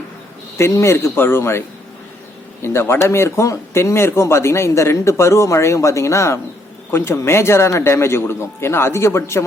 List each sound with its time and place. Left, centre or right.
0.5 s a man's voice: left